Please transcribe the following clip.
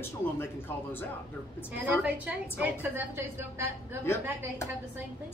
Loan, they can call those out. It's And FHA, because FHA's government backed, they have the same thing.